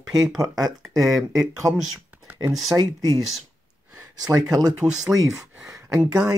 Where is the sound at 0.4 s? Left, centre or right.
Right.